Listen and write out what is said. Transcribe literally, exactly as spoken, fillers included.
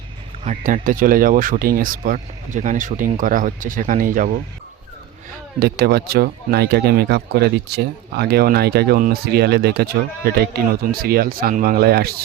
হাঁটতে হাঁটতে চলে যাব শুটিং স্পট, যেখানে শুটিং করা হচ্ছে সেখানেই যাব। দেখতে পাচ্ছ নায়িকাকে মেকআপ করে দিচ্ছে। আগেও নায়িকাকে অন্য সিরিয়ালে দেখেছো, এটা একটি নতুন সিরিয়াল সান বাংলায় আসছে।